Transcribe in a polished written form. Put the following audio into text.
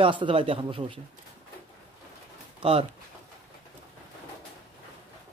আসতেছে বাড়িতে এখন বসে বসে। কার?